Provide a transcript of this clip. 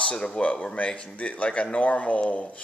Of what we're making, like a normal